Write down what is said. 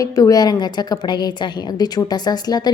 एक पिवळ्या रंगाचा कपडा घ्यायचा आहे, अगदी छोटासा असला तरी.